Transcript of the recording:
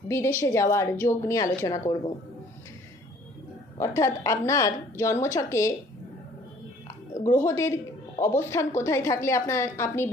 বিদেশে যাওয়ার যোগ নিয়ে আলোচনা করব। অর্থাৎ আপনার জন্মছকে গ্রহদের অবস্থান কোথায় থাকলে আপনি।